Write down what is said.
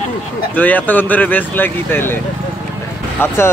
তো এতক্ষণ ধরে বেচলা কি তাইলে? আচ্ছা।